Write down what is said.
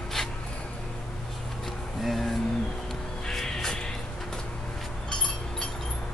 And.